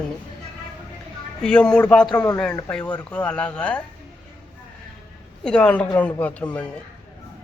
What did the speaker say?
ఇవి 3 బాత్రూమ్ ఉన్నాయండి పై వరకు అలాగా. ఇది under ground bathroom అండి.